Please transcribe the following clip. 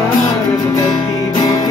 जब गलती।